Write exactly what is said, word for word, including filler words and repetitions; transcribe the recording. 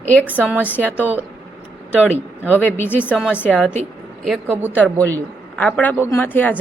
એક સમસ્યા તો ટળી, હવે બીજી સમસ્યા હતી. એક કબૂતર બોલ્યું, "આપણા બાગમાંથી આ.